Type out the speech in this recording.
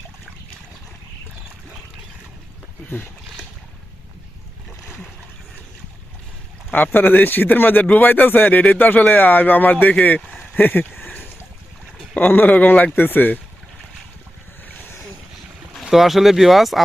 আপনারা যে শীতের মাঝে ডুবাইতেছেন, এটাই তো আসলে আমার দেখে অন্যরকম লাগতেছে। তো আসলে বিওয়াস।